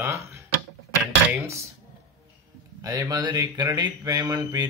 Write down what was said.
10 times. அதே மாதிரி credit payment.